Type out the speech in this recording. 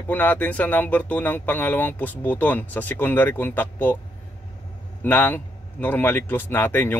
Po natin sa number 2 ng pangalawang push button sa secondary contact po ng normally close natin.